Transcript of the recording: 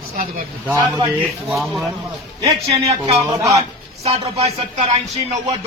10 मध्ये 1 वामन. 151 रुपये, 60 रुपये, 70, 80, 90.